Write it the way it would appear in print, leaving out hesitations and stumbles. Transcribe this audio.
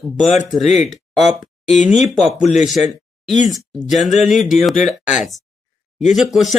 Birth rate of any population is generally denoted as. ये जो question.